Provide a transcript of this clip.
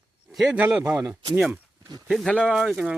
हेच झालं भावानं नियम, हेच झालं.